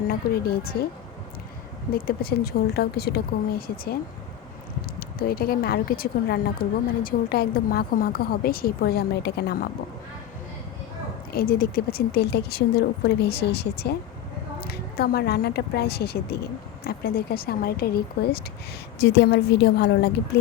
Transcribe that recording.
রান্না করে নিয়েছি। দেখতে পাচ্ছেন ঝোলটাও কিছুটা কমে এসেছে। তো এটাকে আমি আরও কিছুক্ষণ রান্না করব, মানে ঝোলটা একদম মাখো মাখো হবে সেই পর্যায়ে আমরা এটাকে নামাবো। এই যে দেখতে পাচ্ছেন তেলটা কি সুন্দর উপরে ভেসে এসেছে। তো আমার রান্নাটা প্রায় শেষের দিকে। আপনাদের কাছে আমার একটা রিকোয়েস্ট, যদি আমার ভিডিও ভালো লাগে প্লিজ।